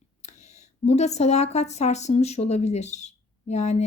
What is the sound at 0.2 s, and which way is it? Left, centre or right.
Speech, left.